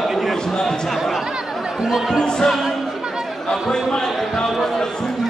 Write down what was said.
Al'ummar su za ta ci gaba. Kuma kun san akwai ma'aikata wanda su.